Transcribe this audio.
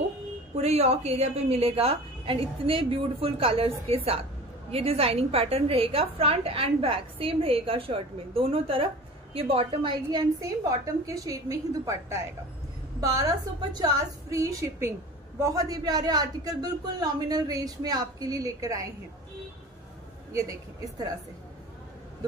पूरे York area पे मिलेगा एंड इतने ब्यूटीफुल कलर्स के साथ ये डिजाइनिंग पैटर्न रहेगा। Front end back same रहेगा शर्ट में, दोनों तरफ ये बॉटम आएगी and same bottom के शेड में ही दुपट्टा आएगा। 1250 free shipping. बहुत ही प्यारे आर्टिकल बिल्कुल नॉमिनल रेंज में आपके लिए लेकर आए हैं। ये देखिए इस तरह से।